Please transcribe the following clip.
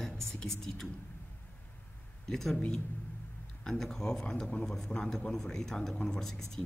62. Letter B عندك half، عندك 1 over 4، عندك 1 over 8، عندك 1 over 16.